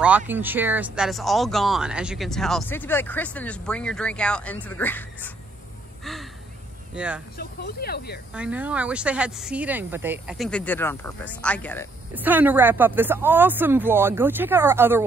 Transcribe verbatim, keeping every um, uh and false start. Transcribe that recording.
Rocking chairs, that is all gone, as you can tell. So you have to be like Kristen, just bring your drink out into the grass. Yeah. So cozy out here. I know, I wish they had seating, but they, I think they did it on purpose. I get it. It's time to wrap up this awesome vlog. Go check out our other one.